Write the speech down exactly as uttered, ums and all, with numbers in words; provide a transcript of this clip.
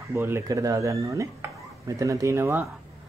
Ball එකට දාගන්න ඕනේ. මෙතන තියෙනවා.